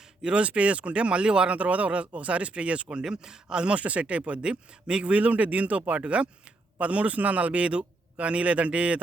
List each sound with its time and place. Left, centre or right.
0.2 s speech: right
3.0 s speech: centre
5.1 s speech: right